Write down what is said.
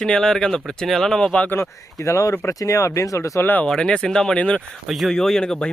பிரச்சனையெல்லாம் இருக்குது, அந்த பிரச்சனையெல்லாம் நம்ம பார்க்கணும், இதெல்லாம் ஒரு பிரச்சனையா அப்படின்னு சொல்லிட்டு சொல்ல உடனே சிந்தாமணி வந்து ஐயோ எனக்கு.